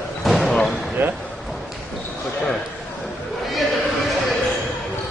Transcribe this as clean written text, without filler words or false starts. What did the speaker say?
O, nie? Tak.